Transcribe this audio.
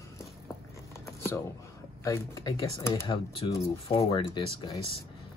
So I guess I have to forward this, guys.